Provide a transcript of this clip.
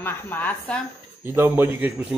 Mais massa. E dá um banho de queijo por cima.